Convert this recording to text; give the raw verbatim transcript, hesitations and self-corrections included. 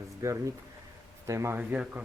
Zbiornik. Tutaj mamy wielką